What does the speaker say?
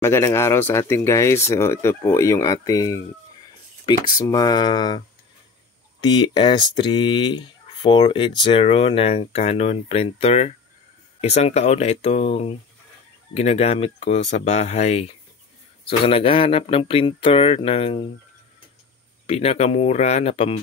Magandang araw sa atin, guys. So, ito po yung ating Pixma TS3480 ng Canon printer. Isang taon na itong ginagamit ko sa bahay. So sa naghahanap ng printer ng pinakamura na.